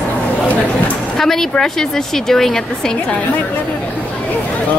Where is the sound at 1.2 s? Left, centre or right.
Centre.